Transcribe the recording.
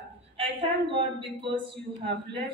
I thank God because you have left.